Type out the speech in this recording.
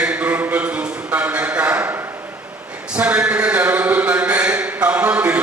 Group లో చూస్తుంటాను కనుక ఎక్సలెంట్ గా జరుగుతుందంటే ఖమ్మం జిల్లా.